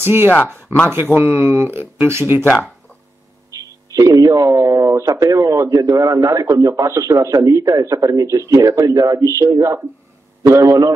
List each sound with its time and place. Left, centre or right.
0.0 s speech: right
3.5 s a sound: right
3.9 s a man's voice: right